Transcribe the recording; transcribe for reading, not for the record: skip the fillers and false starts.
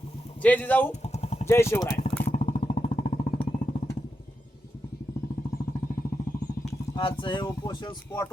जय जिजाऊ, जय शिवराय. आजचं हे उपोषण स्पॉट.